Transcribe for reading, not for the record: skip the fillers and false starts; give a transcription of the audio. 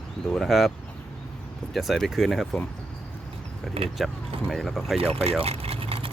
ดูนะครับ ผมจะใส่ไปคืนนะครับผม เพื่อที่จะจับข้างในแล้วก็เขย่าเขย่า